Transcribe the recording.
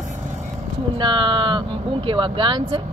Tuna mbunge wa Ganze.